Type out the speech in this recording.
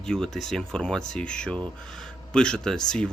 Ділитеся інформацією, що пишете свій.